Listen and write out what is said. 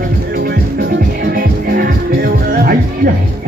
Aya.